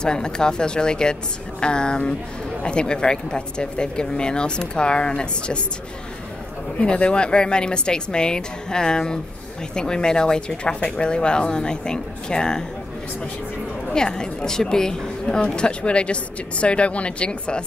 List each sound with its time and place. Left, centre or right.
0.0 s speech: centre
6.8 s speech: left
13.9 s a woman's voice: centre